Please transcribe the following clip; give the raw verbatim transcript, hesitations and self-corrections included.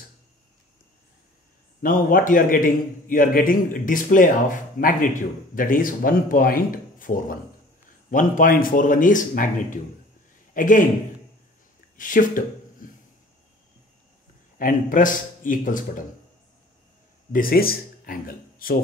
Now what you are getting? You are getting display of magnitude, that is one point four one. one point four one is magnitude. Again, shift and press equals button. This is angle. So